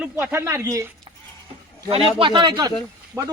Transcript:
પોથર નાખીએ અને પોથર કર બધું.